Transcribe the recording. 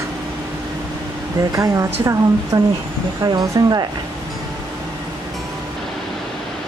でかい街だ、本当に。でかい温泉街。